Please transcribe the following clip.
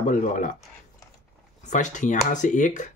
Double वाला। First यहाँ से एक।